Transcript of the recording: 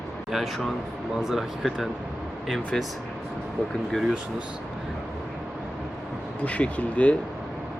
Yani şu an manzara hakikaten enfes. Bakın, görüyorsunuz. Bu şekilde.